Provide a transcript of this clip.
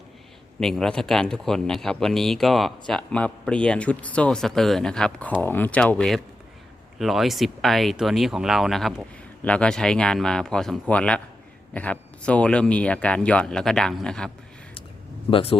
หนึ่งรัฐการทุกคนนะครับ วันนี้ก็จะมาเปลี่ยนชุดโซ่สเตอร์นะครับของเจ้าเวฟ 110i ตัวนี้ของเรานะครับแล้วก็ใช้งานมาพอสมควรแล้ว นะครับ โซ่เริ่มมีอาการหย่อนแล้วก็ดังนะครับ เบิกศูนย์